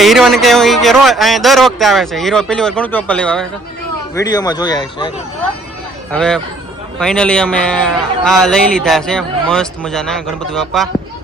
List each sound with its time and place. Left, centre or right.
0.0 s a man's voice: centre
6.1 s a man's voice: centre